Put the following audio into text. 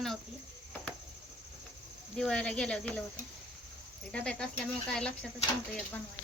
नव्हती, दिवाळीला गेल्यावर दिलं होतं. ते डब्यात असल्यामुळे काय लक्षातच नव्हतं येत बनवायला.